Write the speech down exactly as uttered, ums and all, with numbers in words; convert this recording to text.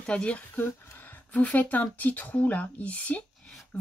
C'est-à-dire que vous faites un petit trou là, ici.